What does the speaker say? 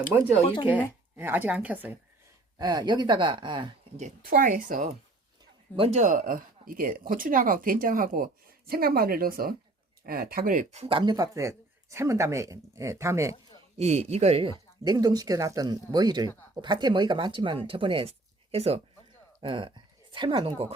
먼저 이렇게 아직 안 켰어요. 여기다가 이제 투하해서 먼저 이게 고추장하고 된장하고 생강마늘 넣어서 닭을 푹 압력밥솥에 삶은 다음에 이걸 냉동시켜 놨던 머위를, 밭에 머위가 많지만 저번에 해서 삶아 놓은 거.